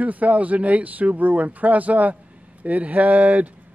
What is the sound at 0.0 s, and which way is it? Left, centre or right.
Speech, right.